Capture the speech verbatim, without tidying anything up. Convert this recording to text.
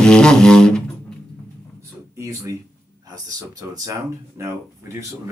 So easily has the subtone sound. Now we do something.